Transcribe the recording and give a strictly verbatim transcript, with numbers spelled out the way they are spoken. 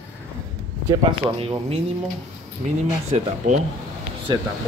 ¿Qué pasó, amigo? Mínimo, mínimo se tapó, se tapó.